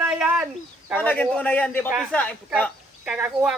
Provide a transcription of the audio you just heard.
Yan. Ano naging tunay yan? Di ba pisa? Kakakuha.